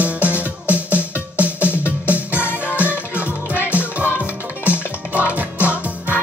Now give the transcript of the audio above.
I gotta do where you walk, walk, walk.